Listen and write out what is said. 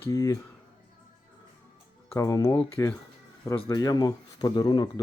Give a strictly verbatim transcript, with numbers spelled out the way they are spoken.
Такі кавомолки роздаємо в подарунок.